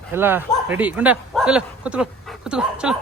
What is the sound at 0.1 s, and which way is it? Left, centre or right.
A man's voice, centre.